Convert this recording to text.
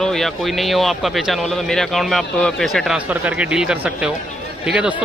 या कोई नहीं हो आपका पहचान वाला तो मेरे अकाउंट में आप पैसे ट्रांसफ़र करके डील कर सकते हो। ठीक है दोस्तों।